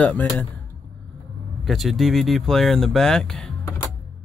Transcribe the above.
Up, man. Got your DVD player in the back.